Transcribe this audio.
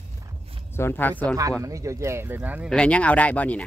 สวนผักสวนครัว มันนี่เยอะแยะเลยนะนี่นะ แล้วยังเอาได้บ่นี่นะ